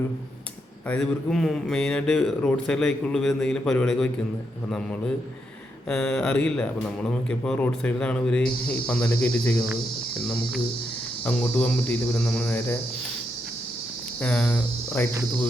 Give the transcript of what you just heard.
അതായത് ഇവർക്ക് മെയിനായിട്ട് റോഡ് സൈഡിലായിരിക്കുള്ളൂ ഇവരെന്തെങ്കിലും പരിപാടിയൊക്കെ വയ്ക്കുന്നത്. അപ്പം നമ്മൾ അറിയില്ല. അപ്പം നമ്മൾ നോക്കിയപ്പോൾ റോഡ് സൈഡിലാണ് ഇവർ ഈ പന്തലൊക്കെ കെട്ടി വെച്ചേക്കുന്നത്. പിന്നെ നമുക്ക് അങ്ങോട്ട് പോകാൻ പറ്റിയില്ല. പിന്നെ നമ്മൾ നേരെ റൈറ്റ് എടുത്ത് പോയി.